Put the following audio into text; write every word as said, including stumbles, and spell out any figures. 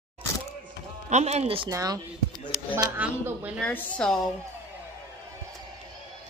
I'm ending this now. But I'm the winner, so.